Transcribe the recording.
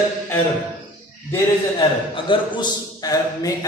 Error, there is an error, अगर उस में।